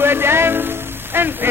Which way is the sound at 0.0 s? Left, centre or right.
Right.